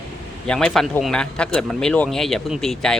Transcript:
ยังไม่ฟันธงนะ ถ้าเกิดมันไม่ร่วงเงี้ยอย่าเพิ่งตีใจ